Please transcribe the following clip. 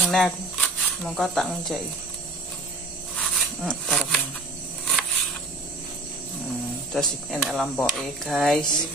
Nek aku mongko tak ngonceki. Terus enek lomboke, guys.